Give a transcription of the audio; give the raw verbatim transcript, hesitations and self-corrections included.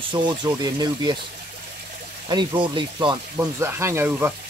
Swords or the Anubias, any broadleaf plant, ones that hang over.